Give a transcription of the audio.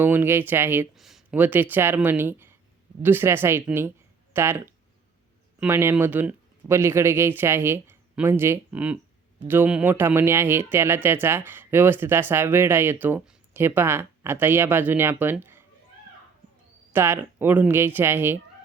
ओवून घ्यायचे आहेत व ते चार मणी दुसऱ्या साईडनी तार मण्यामधून पलीकडे घ्यायचे आहे. म्हणजे जो मोठा मणी आहे त्याला त्याचा व्यवस्थित असा वेढा येतो. हे पहा, आता या बाजूने आपण तार ओढून घ्यायची आहे.